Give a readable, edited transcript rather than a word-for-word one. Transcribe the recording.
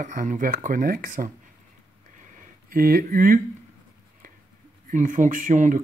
Un ouvert connexe, et U, une fonction de